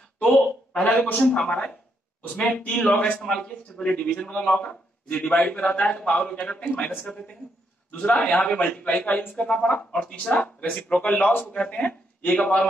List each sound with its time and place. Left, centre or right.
1.0 s a man's voice: left
9.4 s a man's voice: centre; by 11.4 s left
11.5 s a man's voice: left